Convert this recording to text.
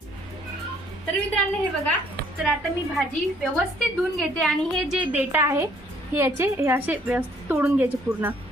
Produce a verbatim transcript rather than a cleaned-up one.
तर मित्रांनो, हे बघा, तर आता मी भाजी व्यवस्थित धुवून घेते आणि हे जे देठा आहे हे याचे हे असे व्यवस्थित तोडून घ्यायचे पूर्ण.